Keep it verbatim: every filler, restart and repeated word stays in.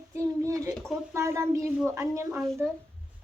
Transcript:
Bir kodlardan biri bu. Annem aldı.